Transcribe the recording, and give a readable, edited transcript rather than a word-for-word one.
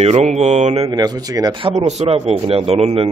이런 거는 그냥 솔직히 그냥 탑으로 쓰라고 그냥 넣어놓는.